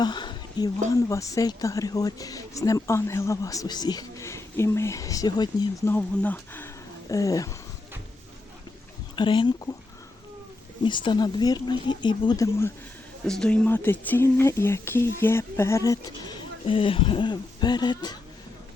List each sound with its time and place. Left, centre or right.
0.0 s a sound: centre
0.9 s a woman's voice: centre
9.1 s speech: centre
10.8 s a woman's voice: centre